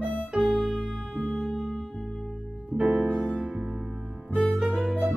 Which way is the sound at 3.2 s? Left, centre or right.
Centre.